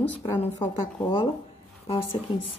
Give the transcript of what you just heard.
Pra não faltar cola, passa aqui em cima.